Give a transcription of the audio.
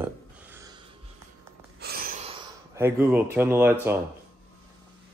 Hey Google, turn the lights on.